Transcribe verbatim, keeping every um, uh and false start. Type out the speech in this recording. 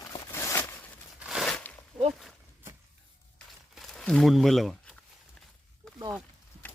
โอ้ มันมุนมือแล้วอะ ดอก